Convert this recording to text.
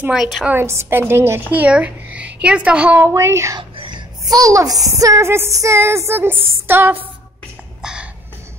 My time spending it here. Here's the hallway, full of services and stuff.